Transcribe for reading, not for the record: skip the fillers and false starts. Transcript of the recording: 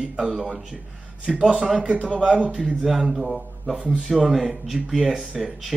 Alloggi. Si possono anche trovare utilizzando la funzione GPS.